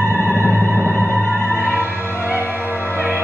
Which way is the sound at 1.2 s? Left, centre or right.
Left.